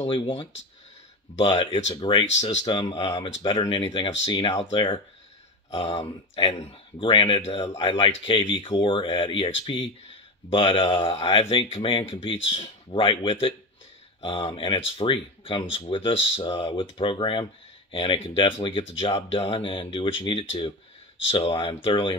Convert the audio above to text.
Want, but it's a great system. It's better than anything I've seen out there. And granted, I liked kvCORE at EXP, but I think Command competes right with it. And it's free, comes with us, with the program, and it can definitely get the job done and do what you need it to. So I'm thoroughly